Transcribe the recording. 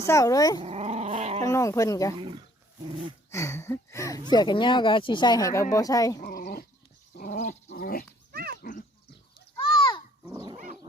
เช้าเลย ทางน้องเพิ่นกะ เสื้อแขนยาวก็สิใส่ให้ก็บ่ใส่